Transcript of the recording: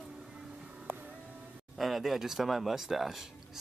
And I think I just found my mustache.